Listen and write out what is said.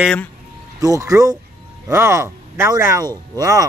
Chuột rút, đau đầu.